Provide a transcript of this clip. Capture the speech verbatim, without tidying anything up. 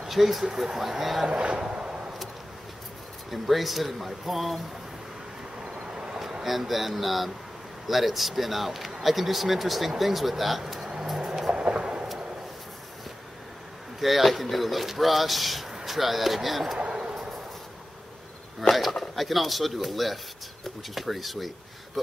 Chase it with my hand, embrace it in my palm, and then um, let it spin out. I can do some interesting things with that. Okay, I can do a little brush, try that again. All right, I can also do a lift, which is pretty sweet. But